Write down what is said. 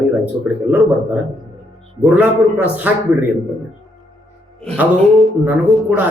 ರಾಯಚೂರು ಕಡೆ ಎಲ್ಲರೂ ಬರ್ತಾರೆ, ಗುರ್ಲಾಪುರ ಕ್ರಾಸ್ ಹಾಕಿಬಿಡ್ರಿ ಅಂತಂದೆ. ಅದು ನನಗೂ ಕೂಡ.